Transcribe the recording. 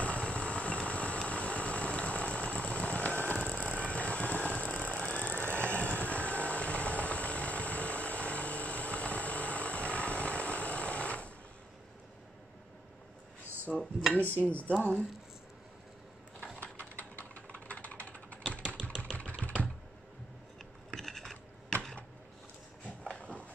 So the mixing is done.